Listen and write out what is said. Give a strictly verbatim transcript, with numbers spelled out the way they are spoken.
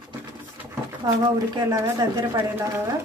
బాగా ఉడికేలాగా దగ్గర పడేలాగా.